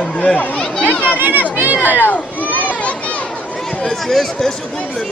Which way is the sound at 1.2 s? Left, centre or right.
Right.